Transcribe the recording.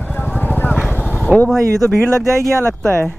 ओ भाई ये तो भीड़ लग जाएगी यहाँ लगता है।